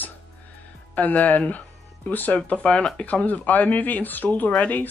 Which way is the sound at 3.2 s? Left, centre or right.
Left.